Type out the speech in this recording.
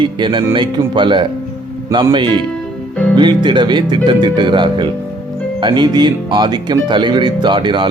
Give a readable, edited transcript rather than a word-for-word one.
என நினைக்கும் பல நம்மை வீழ்த்திடவே திட்டம் தீட்டுகிறார்கள். அநீதியின் ஆதிக்கம் தலைவிரித்து ஆடினாலும்.